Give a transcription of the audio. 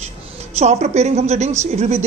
So after pairing from settings, it will be